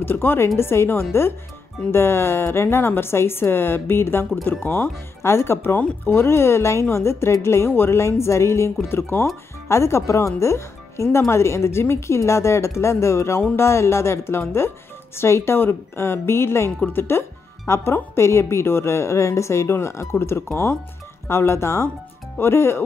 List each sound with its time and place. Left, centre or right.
0.0 s a woman's voice: left